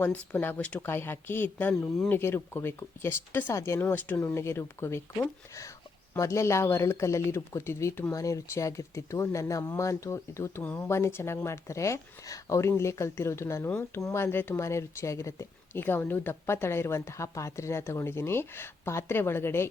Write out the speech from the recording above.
1 spoon ಆಗುವಷ್ಟು ಕಾಯಿ ಹಾಕಿ ಇದನ್ನ ನುಣ್ಣಗೆ ರುಬ್ಕೋಬೇಕು. ಎಷ್ಟು ಸಾಧ್ಯನೋ ಅಷ್ಟು ನುಣ್ಣಗೆ ರುಬ್ಕೋಬೇಕು. ಮೊದಲೆಲ್ಲ ಒರಳು ಕಲ್ಲಲ್ಲಿ ರುಬ್ಕೋತಿದ್ವಿ, ತುಂಬಾ ರುಚಿಯಾಗಿರ್ತಿತ್ತು. ನನ್ನ ಅಮ್ಮ ಅಂತೂ ಇದು ತುಂಬಾ ಚೆನ್ನಾಗಿ ಮಾಡ್ತಾರೆ, ಅವರಿಂದಲೇ ಕಲ್ತಿರೋದು ನಾನು. ತುಂಬ ಅಂದರೆ ತುಂಬಾ ರುಚಿಯಾಗಿರುತ್ತೆ. ಈಗ ಒಂದು ದಪ್ಪ ತಳ ಇರುವಂತಹ ಪಾತ್ರೆನ ತಗೊಂಡಿದ್ದೀನಿ. ಪಾತ್ರೆ ಒಳಗಡೆ.